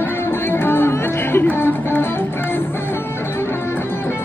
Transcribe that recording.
(no speech)